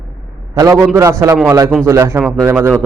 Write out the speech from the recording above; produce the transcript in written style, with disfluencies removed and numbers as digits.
Hello বন্ধুরা, আসসালামু আলাইকুম। চলে আসলাম আপনাদের মাঝে নতুন।